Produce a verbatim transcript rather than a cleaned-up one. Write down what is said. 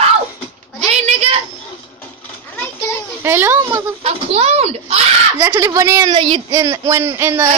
Hey, nigga! Hello, motherfucker. I'm cloned! Ah! It's actually funny in the in when in the.